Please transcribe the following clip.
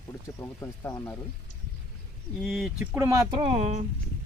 ఇప్పుడు వచ్చే ప్రభుత్వం ఇస్తామన్నారు. ఈ చిక్కుడు మాత్రం.